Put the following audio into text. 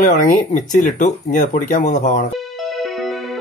ഉണങ്ങി മിക്സിയിലിട്ടു. ഇനി അത് പൊടിക്കാൻ പോകുന്ന ഭാഗമാണ്.